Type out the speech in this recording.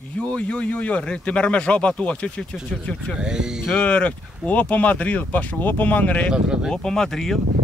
Jo, jo, jo, jo, rri, ti merr me zhaba tua, që, që, që, që, që, që, që, o po ma dridh, pash, o po ma ngre, o po ma dridh.